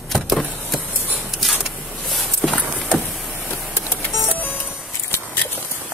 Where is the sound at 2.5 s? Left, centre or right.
Centre.